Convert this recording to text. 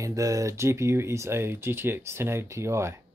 And the GPU is a GTX 1080 Ti.